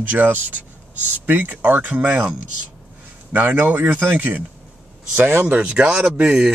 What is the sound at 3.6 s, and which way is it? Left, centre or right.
Speech, right.